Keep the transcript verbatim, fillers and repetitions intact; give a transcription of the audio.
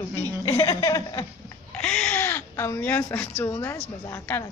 Ambiance ya tournage bazalaka na.